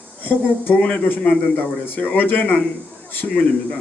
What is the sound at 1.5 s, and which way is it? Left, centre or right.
Speech, left.